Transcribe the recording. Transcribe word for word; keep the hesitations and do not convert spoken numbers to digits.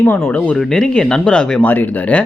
சீமானோட ஒரு நெருங்கிய நண்பராகவே மாறி இருந்தாரு.